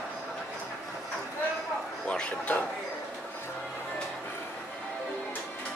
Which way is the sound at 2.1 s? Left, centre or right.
Centre.